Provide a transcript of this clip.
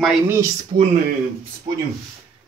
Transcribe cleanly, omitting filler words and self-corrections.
Mai mici spunem.